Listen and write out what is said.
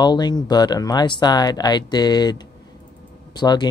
But on my side, I did plugging.